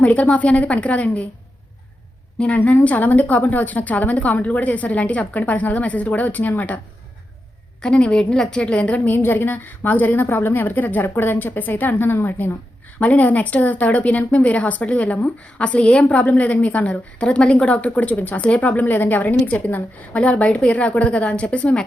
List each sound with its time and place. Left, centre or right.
0.0 s a woman's voice: centre
2.4 s a woman's voice: centre
7.8 s a woman's voice: centre
9.0 s a woman's voice: left
13.0 s a woman's voice: left